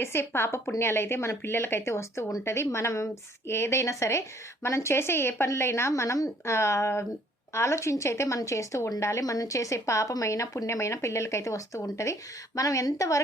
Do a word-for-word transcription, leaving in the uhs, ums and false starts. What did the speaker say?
చేసే పాప పుణ్యాలు అయితే మన పిల్లలకైతే వస్తూ ఉంటుంది. మనం ఏదైనా సరే, మనం చేసే ఏ పనులైనా మనం ఆలోచించి అయితే మనం చేస్తూ ఉండాలి. మనం చేసే పాపమైన పుణ్యమైన పిల్లలకైతే వస్తూ ఉంటుంది. మనం ఎంతవరకు.